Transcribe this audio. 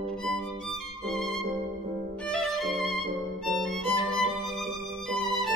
(no speech)